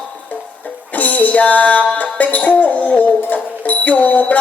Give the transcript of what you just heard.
พี่อยากเป็นคู่ อยู่ประ